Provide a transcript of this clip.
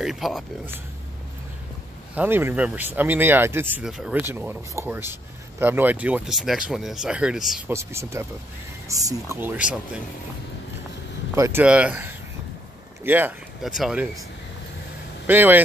Mary Poppins. I don't even remember. I mean, yeah, I did see the original one, of course. But I have no idea what this next one is. I heard it's supposed to be some type of sequel or something. But, yeah, that's how it is. But anyways.